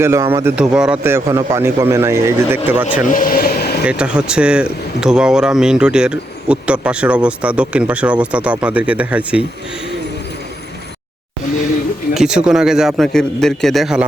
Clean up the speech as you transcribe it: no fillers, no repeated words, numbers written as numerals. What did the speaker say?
গেল আমাদের ধোবাউড়াতে এখনো পানি কমে নাই। এই যে দেখতে পাচ্ছেন, এটা হচ্ছে ধোবাউড়া মেইন রোডের উত্তর পাশের অবস্থা, দক্ষিণ পাশের অবস্থা তো আপনাদেরকে দেখাইছি কিছুক্ষণ আগে, যা আপনাদেরকে দেখালাম।